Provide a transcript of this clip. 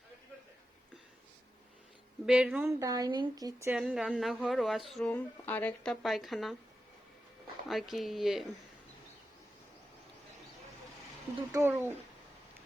Bedroom, dining, kitchen, রান্নাঘর, washroom আর একটা পায়খানা আর কি, ইয়ে দুটো রুম।